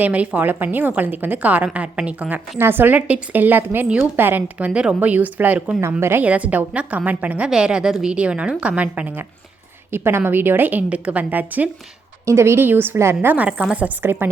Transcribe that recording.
இதே மாதிரி ஃபாலோ பண்ணி உங்கள் குழந்தைக்கு வந்து காரம் ஆட் பண்ணிக்கோங்க. நான் சொல்ல டிப்ஸ் எல்லாத்துக்குமே நியூ பேரண்ட்டுக்கு வந்து ரொம்ப யூஸ்ஃபுல்லாக இருக்கும்னு நம்புகிறேன். ஏதாச்சும் டவுட்னா கமெண்ட் பண்ணுங்கள். வேறு ஏதாவது வீடியோ வேணாலும் கமெண்ட் பண்ணுங்கள். இப்போ நம்ம வீடியோட எண்டுக்கு வந்தாச்சு. இந்த வீடியோ யூஸ்ஃபுல்லாக இருந்தால் மறக்காமல் சப்ஸ்கிரைப் பண்ணி.